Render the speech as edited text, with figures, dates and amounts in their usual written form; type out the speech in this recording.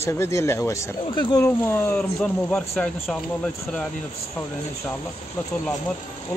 ديال العواشر. وكنقولوا رمضان مبارك سعيد ان شاء الله، الله يدخلها علينا بالصحة والهنا ان شاء الله، الله طول العمر.